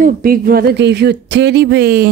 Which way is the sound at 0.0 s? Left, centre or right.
Right.